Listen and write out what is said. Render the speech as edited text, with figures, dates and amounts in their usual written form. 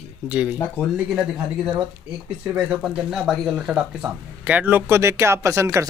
जी भैया। ना खोलने की ना दिखाने की जरूरत, एक पीस सिर्फ ऐसे ओपन करना है, बाकी कलर चार्ट आपके सामने। कैटलॉग को देख के आप पसंद कर।